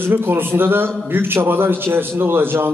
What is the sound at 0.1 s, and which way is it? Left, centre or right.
Speech, right.